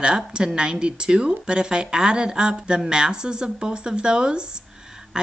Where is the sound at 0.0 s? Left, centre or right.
Right.